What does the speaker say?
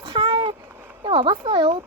와봤어요.